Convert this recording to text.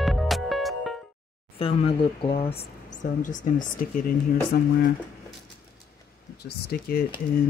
Found my lip gloss, so I'm just gonna stick it in here somewhere. Just stick it in.